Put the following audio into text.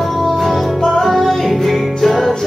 ไป ให้เจอ